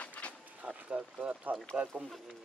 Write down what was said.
ថតកើតថតកើតគុំ។